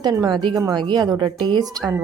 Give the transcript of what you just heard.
தன்மை அதிகமாகி அதோட டேஸ்ட் அண்ட்